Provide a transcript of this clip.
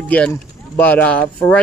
Again. But for right